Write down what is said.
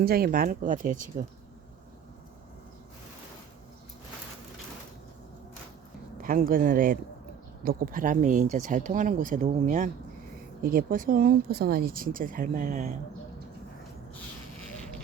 굉장히 많을 것 같아요 지금. 반그늘에 놓고 바람이 이제 잘 통하는 곳에 놓으면 이게 뽀송뽀송하니 진짜 잘 말라요.